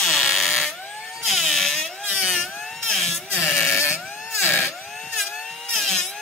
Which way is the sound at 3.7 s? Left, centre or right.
Left.